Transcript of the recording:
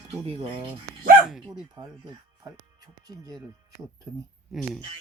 뿌리가 뿌리 촉진제를 줬더니.